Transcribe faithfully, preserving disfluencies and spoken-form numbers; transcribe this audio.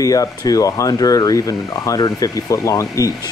Be up to a hundred or even a hundred and fifty foot long each.